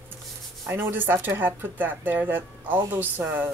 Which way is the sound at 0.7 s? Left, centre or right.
Right.